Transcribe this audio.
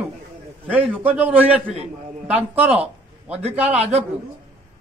ସେଇ ଲୋକ ଯେଉଁ ରହି ଆସିଲେ, ତାଙ୍କର ଅଧିକାର ଆଜକୁ।